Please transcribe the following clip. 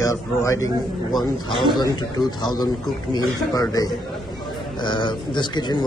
We are providing 1,000 to 2,000 cooked meals per day. This kitchen